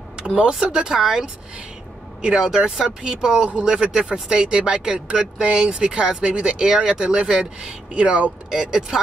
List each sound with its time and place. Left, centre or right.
0.4 s speech: centre